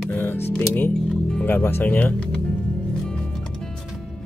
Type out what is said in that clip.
Nah, seperti ini bongkar pasangnya.